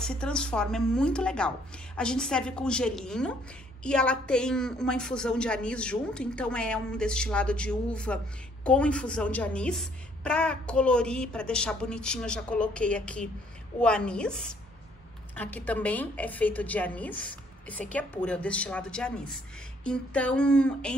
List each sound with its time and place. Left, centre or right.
0.0 s a woman's voice: centre